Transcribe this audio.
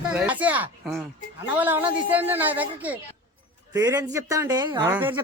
అన్న వాళ్ళు ఏమన్నా తీసేయండి నా దగ్గరికి. పేరు ఎంత చెప్తామండి? ఎవరి పేరు?